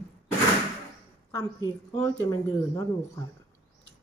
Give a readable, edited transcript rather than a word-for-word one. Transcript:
ตำพริก โอ้ย จะมันดื้อเนาะลูกข่อย